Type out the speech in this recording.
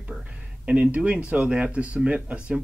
And in doing so, they have to submit a simple